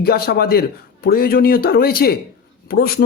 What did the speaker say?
জিজ্ঞাসাবাদের প্রয়োজনীয়তা রয়েছে? প্রশ্ন।